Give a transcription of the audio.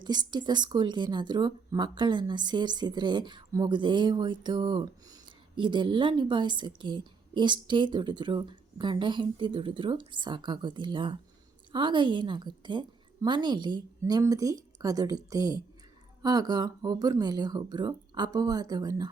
ಪ್ರತಿಷ್ಠಿತ ಸ್ಕೂಲ್ಗೇನಾದರೂ ಮಕ್ಕಳನ್ನು ಸೇರಿಸಿದರೆ ಮುಗಿದೇ ಹೋಯಿತು. ಇದೆಲ್ಲ ನಿಭಾಯಿಸೋಕ್ಕೆ ಎಷ್ಟೇ ದುಡಿದ್ರೂ, ಗಂಡ ಹೆಂಡತಿ ದುಡಿದ್ರೂ ಸಾಕಾಗೋದಿಲ್ಲ. ಆಗ ಏನಾಗುತ್ತೆ, ಮನೆಯಲ್ಲಿ ನೆಮ್ಮದಿ ಕದಡುತ್ತೆ. ಆಗ ಒಬ್ಬರ ಮೇಲೆ ಒಬ್ಬರು ಅಪವಾದವನ್ನು.